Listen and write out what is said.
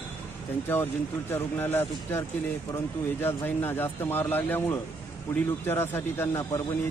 त्यांच्यावर जिंतूरच्या रुग्णालयात उपचार केले, परंतु एजाजभाईंना जास्त मार लागल्यामुळं पुढील उपचारासाठी त्यांना परभणी.